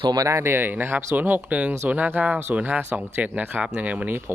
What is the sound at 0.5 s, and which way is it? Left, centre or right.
Speech, right.